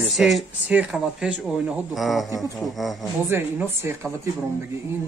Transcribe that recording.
Се қабат пеш оинаҳо ду қабатӣ буд ку, ҳозир ино се қабатӣ баромадагӣ. Ин.